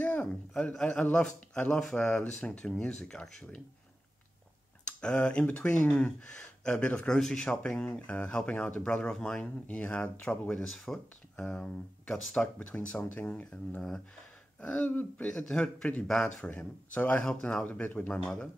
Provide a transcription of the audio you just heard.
Yeah, I love listening to music actually. In between a bit of grocery shopping, helping out a brother of mine. He had trouble with his foot, got stuck between something, and it hurt pretty bad for him. So I helped him out a bit with my mother.